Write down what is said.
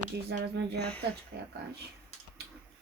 Gdzieś zaraz będzie apteczka jakaś.